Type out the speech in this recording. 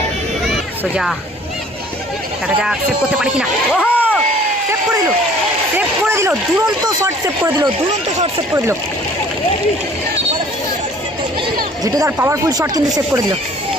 সোজা, দেখা যাক সেভ করতে পারে কিনা। ওহো, সেভ করে দিল, সেভ করে দিল, দুরন্ত শট সেভ করে দিল, দুরন্ত শট সেভ করে দিল। জিটুদার পাওয়ারফুল শট কিন্তু সেভ করে দিল।